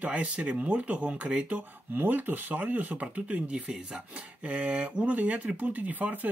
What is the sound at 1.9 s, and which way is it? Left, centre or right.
Speech, right.